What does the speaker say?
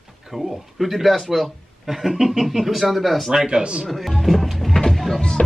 Cool. Who did best, Will? Who sounded best? Rank us. Cups.